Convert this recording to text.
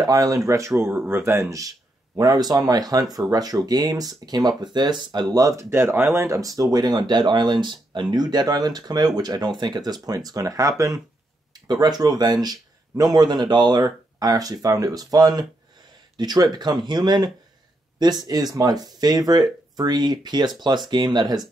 Island Retro Revenge. When I was on my hunt for retro games, I came up with this. I loved Dead Island. I'm still waiting on Dead Island, a new Dead Island to come out, which I don't think at this point it's going to happen. But Retro Revenge, no more than $1. I actually found it was fun. Detroit Become Human. This is my favorite free PS Plus game that has